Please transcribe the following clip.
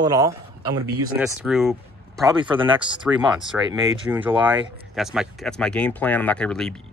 All in all, I'm going to be using this through probably for the next 3 months, right? May, June, July. That's my game plan. I'm not going to really